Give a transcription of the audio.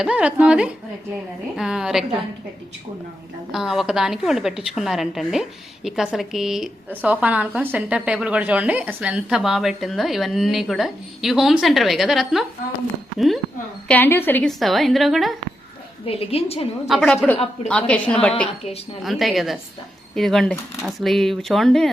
కదా రత్నం అది? రెక్లైనరే. దానికి పెట్టించుకున్నాం ఇలాగా. ఒకదానికి వాళ్ళు పెట్టించుకున్నారంటండి. ఇక అసలుకి సోఫా అనుకుని సెంటర్ టేబుల్ కూడా చూడండి అసలు ఎంత బాగా పెట్టిందో. ఇవన్నీ కూడా ఈ హోమ్ సెంటర్వే కదా రత్నం? క్యాండిల్స్ వెలిగిస్తావా ఇందులో కూడా? వెలిగించను. అప్పుడప్పుడు అప్పుడు occasion బట్టి. Occasionally. అంతే కదా. ఇదిగోండి అసలు ఇవి చూడండి.